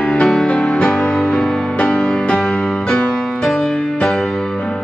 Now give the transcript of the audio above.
(no speech)